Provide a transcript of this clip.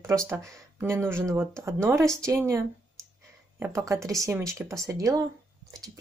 Просто мне нужен вот одно растение. Я пока 3 семечки посадила.